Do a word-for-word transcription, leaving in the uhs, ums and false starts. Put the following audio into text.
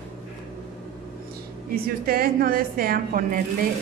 Y si ustedes no desean ponerle